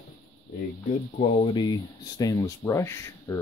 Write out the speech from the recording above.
A good quality stainless brush, or